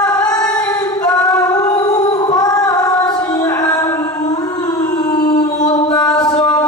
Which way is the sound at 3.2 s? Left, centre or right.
Centre.